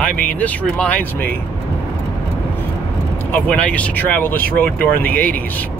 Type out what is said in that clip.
I mean, this reminds me of when I used to travel this road during the 80s.